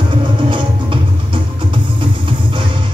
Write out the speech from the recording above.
(no speech)